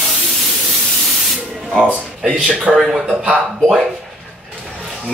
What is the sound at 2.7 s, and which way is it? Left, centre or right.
Speech, right.